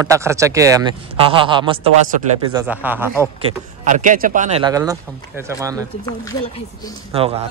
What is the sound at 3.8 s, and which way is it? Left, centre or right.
Speech, right.